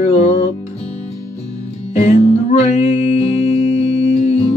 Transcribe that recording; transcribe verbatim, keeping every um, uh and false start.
Up in the rain.